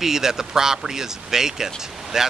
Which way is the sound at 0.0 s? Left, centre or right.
Centre.